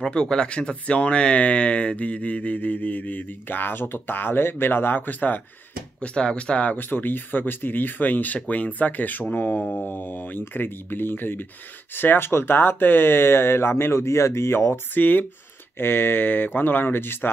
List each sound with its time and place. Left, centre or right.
0.1 s speech: centre; by 5.4 s left
5.9 s speech: left
15.0 s speech: left